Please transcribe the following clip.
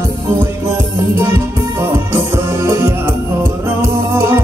งวยงง บอกตรงๆว่าอยากขอร้อง